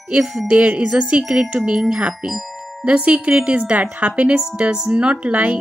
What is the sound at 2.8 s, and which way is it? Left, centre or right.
Speech, right.